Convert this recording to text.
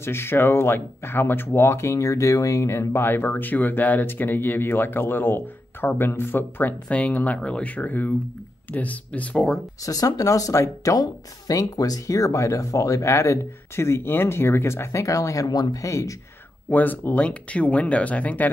To show like how much walking you're doing, and by virtue of that, it's going to give you like a little carbon footprint thing. I'm not really sure who this is for. So something else that I don't think was here by default, they've added to the end here because I think I only had one page, was link to Windows. I think that